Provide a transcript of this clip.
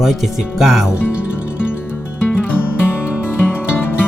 1979